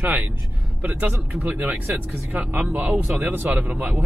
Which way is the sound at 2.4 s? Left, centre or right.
Right.